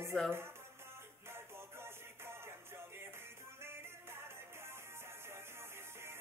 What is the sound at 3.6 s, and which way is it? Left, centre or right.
Music, right.